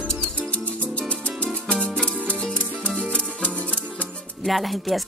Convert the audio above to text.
Las entidades.